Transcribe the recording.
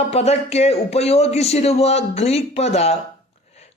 ಪದಕ್ಕೆ ಉಪಯೋಗಿಸಿರುವ ಗ್ರೀಕ್ ಪದ.